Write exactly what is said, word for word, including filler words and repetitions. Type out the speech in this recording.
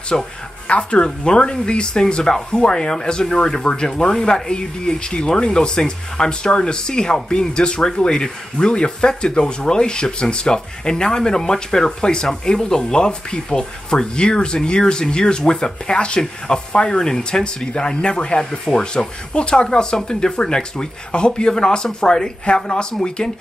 So after learning these things about who I am as a neurodivergent, learning about A U D H D, learning those things, I'm starting to see how being dysregulated really affected those relationships and stuff. And now I'm in a much better place. I'm able to love people for years and years and years with a passion, a fire and intensity that I never had before. So we'll talk about something different next week. I hope you have an awesome Friday. Have an awesome weekend.